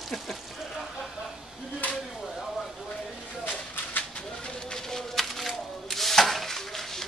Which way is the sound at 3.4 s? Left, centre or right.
Left.